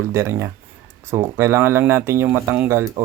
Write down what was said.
Holder niya. So, kailangan lang natin yung matanggal.